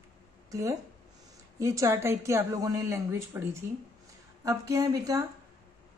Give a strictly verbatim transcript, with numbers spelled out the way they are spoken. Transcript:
Clear? ये चार type की आप लोगों ने लैंग्वेज पढ़ी थी। अब क्या है बेटा?